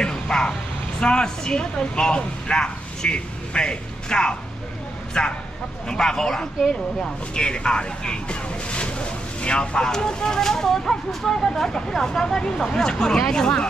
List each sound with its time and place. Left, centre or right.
0.0 s vehicle: centre
1.0 s speech: centre